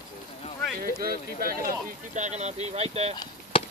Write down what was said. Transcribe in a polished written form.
Here, good. Keep backing up, Pete. Keep backing up, Pete. Right there.